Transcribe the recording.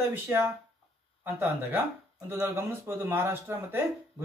ವಿಷಯ ಅಂತ ಅಂದಾಗ ಒಂದು ನಾವು ಗಮನಿಸಬಹುದು, ಮಹಾರಾಷ್ಟ್ರ ಮತ್ತೆ.